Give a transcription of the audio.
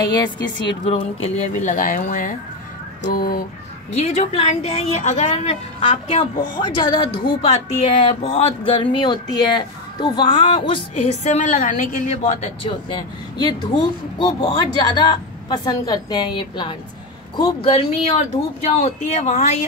ये इसकी seed grown के लिए भी लगाए हुए हैं। तो ये जो प्लांट है, ये अगर आपके यहाँ बहुत ज़्यादा धूप आती है, बहुत गर्मी होती है, तो वहाँ उस हिस्से में लगाने के लिए बहुत अच्छे होते हैं। ये धूप को बहुत ज़्यादा पसंद करते हैं ये प्लांट्स। खूब गर्मी और धूप जहाँ होती है वहाँ ये।